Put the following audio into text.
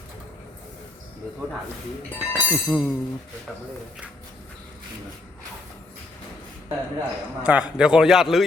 เดี๋ยวโทรถามอีกที กลับมาเลย ไม่ได้เอามา อ่ะเดี๋ยวขออนุญาตรื้อ